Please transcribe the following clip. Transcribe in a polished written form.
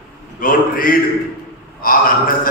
Don't read all unnecessary.